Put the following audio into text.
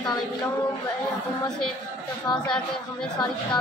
तालिब इल्म हूँ। मेरी हुकूमत से दरख्वास्त है कि हमें सारी किताब।